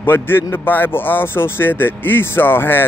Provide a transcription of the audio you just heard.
But didn't the Bible also say that Esau had